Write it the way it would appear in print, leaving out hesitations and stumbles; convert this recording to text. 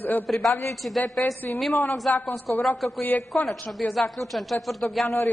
Pribavljajući DPS-u i mimo onog zakonskog roka koji je konačno bio zaključen 4. januara.